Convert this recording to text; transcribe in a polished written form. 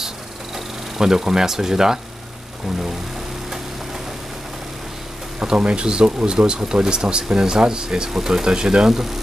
Quando eu começo a girar, atualmente os dois rotores estão sincronizados, esse rotor está girando.